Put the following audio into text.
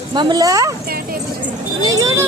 మమ్మల్ని.